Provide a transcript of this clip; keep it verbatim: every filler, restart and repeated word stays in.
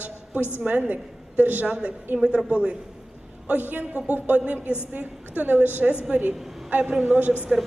Письменник, державник і митрополит. Огієнко був одним із тих, хто не лише зберіг, а й примножив скарби.